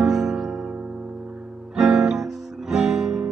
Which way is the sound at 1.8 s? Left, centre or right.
Centre.